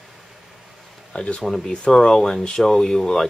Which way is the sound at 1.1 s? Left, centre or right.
Left.